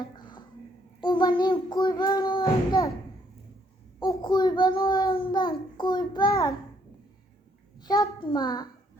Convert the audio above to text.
O benim kurban olandan, o kurban olandan kurban. Satma.